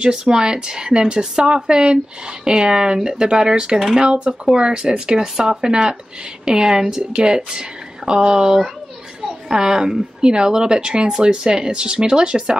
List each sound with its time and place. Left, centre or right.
0.0 s a woman's voice: centre